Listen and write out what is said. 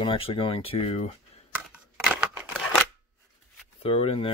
I'm actually going to throw it in there.